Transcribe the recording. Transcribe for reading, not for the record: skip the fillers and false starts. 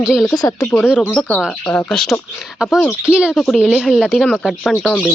பூஞ்சைகளுக்கு சத்து போகிறது ரொம்ப கஷ்டம். அப்போ கீழே இருக்கக்கூடிய இலைகள் எல்லாத்தையும் நம்ம கட் பண்ணிட்டோம்.